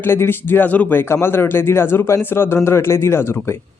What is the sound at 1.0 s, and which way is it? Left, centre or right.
Speech, left.